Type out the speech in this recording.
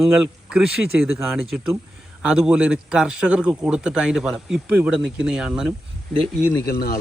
ഞങ്ങൾ കൃഷി ചെയ്ത് കാണിച്ചിട്ടും അതുപോലെ തന്നെ കർഷകർക്ക് കൊടുത്തിട്ട് അതിന്റെ ഫലം ഇപ്പോൾ ഇവിടെ നിൽക്കുന്ന ഈ അണ്ണനും ഈ നിൽക്കുന്ന ആളും.